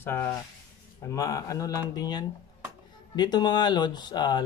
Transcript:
Sa ano lang din yan. Dito mga lods,